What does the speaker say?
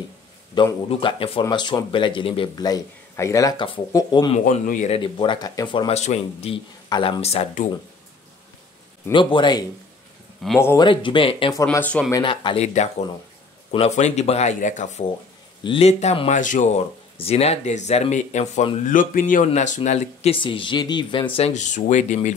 Donc olu ka information bɛɛ lajɛlen bɛ bila yen. A yirala k'a fɔ ko o mɔgɔ ninnu yɛrɛ de bɔra ka information in di alamisa don. N'o bɔra yen, mɔgɔ wɛrɛ jumɛn information mɛnna ale da kɔnɔ? Kunnafoni dibaga y'a yira k'a fɔ l'état-major général des armées informe l'opinion nationale que ce jeudi 25 juillet.